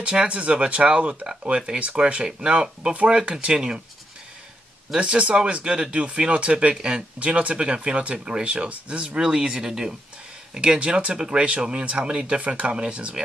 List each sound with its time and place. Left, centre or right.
0.0 s speech: right
2.9 s speech: right
4.9 s speech: right